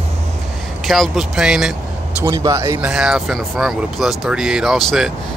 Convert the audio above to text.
Calipers painted, 20 by 8.5 in the front with a plus 38 offset.